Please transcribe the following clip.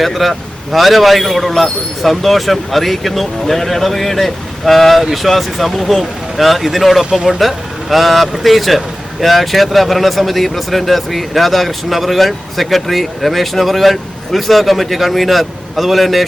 ക്ഷേത്ര ഭാരവാഹികളോടുള്ള സന്തോഷം അറിയിക്കുന്നു. ഞങ്ങളുടെ ഇടവകയുടെ വിശ്വാസി സമൂഹവും ഇതിനോടൊപ്പമുണ്ട്. പ്രത്യേകിച്ച് ക്ഷേത്ര ഭരണസമിതി പ്രസിഡന്റ് ശ്രീ രാധാകൃഷ്ണൻ അവറുകൾ, സെക്രട്ടറി രമേശൻ അവറുകൾ, ഉത്സവ കമ്മിറ്റി കൺവീനർ, അതുപോലെ തന്നെ.